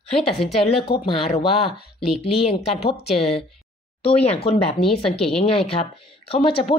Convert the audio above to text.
ให้ตัดสินใจเลิกคบหาหรือว่าหลีกเลี่ยงการพบเจอ ตัวอย่างคนแบบนี้สังเกตง่ายๆครับ เขามักจะพูด